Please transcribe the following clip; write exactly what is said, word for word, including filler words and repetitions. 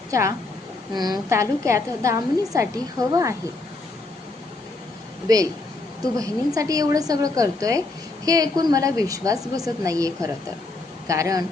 च्या तालुक्यात दामिनीसाठी हवं आहे. वेल, तू बहिणींसाठी एवढं सगळं करतोय हे ऐकून मला विश्वास बसत नाहीये खरं तर. कारण.